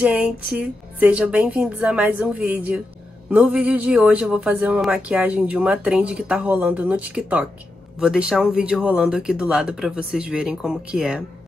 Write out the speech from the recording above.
Gente, sejam bem-vindos a mais um vídeo. No vídeo de hoje eu vou fazer uma maquiagem de uma trend que tá rolando no TikTok. Vou deixar um vídeo rolando aqui do lado pra vocês verem como que é.